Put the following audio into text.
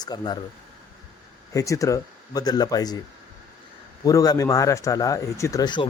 करणारं हे चित्र बदललं पाहिजे. पुरोगामी महाराष्ट्राला हे चित्र शोभ.